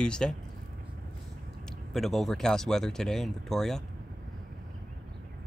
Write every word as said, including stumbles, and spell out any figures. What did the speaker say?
Tuesday. Bit of overcast weather today in Victoria.